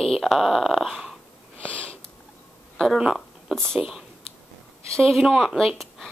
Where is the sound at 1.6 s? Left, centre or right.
Left.